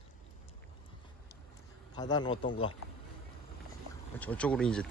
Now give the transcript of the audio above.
바다는 어떤가? 저쪽으로 이제.